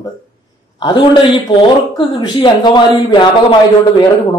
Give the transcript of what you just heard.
അതുകൊണ്ട് ഈ പോർക്ക് കൃഷി അങ്കമാലിയിൽ വ്യാപകമായതുകൊണ്ട് വേറൊരു ഗുണം.